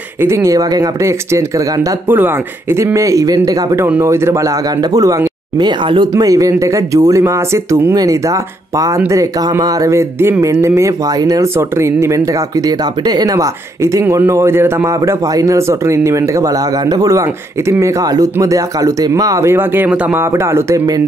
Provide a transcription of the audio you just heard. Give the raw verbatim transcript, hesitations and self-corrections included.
ඉතින් ඒ වගේම අපිට එක්ස්චේන්ජ් කරගන්නත් පුළුවන්. ඉතින් මේ ඉවෙන්ට් එක අපිට ඔන්න ඔය විදිහට බලා ගන්න පුළුවන්. මේ අලුත්ම ඉවෙන්ට් එක ජූලි මාසේ තුන් වෙනිදා පාන්දර එකහමාර වෙද්දී මෙන්න මේ ෆයිනල් සොටරින් ඉවෙන්ට් එකක් විදිහට අපිට එනවා. ඉතින් ඔන්න ඔය විදිහට තමයි අපිට ෆයිනල් සොටරින් ඉවෙන්ට් එක බලා ගන්න පුළුවන්. ඉතින් මේක අලුත්ම දෙයක් අලුතෙන්ම ආවේ. ඒ වගේම තමයි අපිට අලුතෙන් එන්න.